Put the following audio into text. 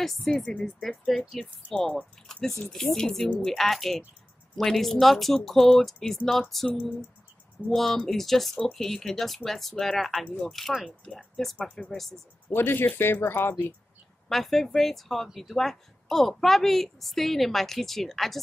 Season is definitely fall. This is the season we are in. When it's not too cold, it's not too warm, it's just okay. You can just wear sweater and you're fine. Yeah, this is my favorite season. What is your favorite hobby? My favorite hobby, do I? Oh, probably staying in my kitchen. I just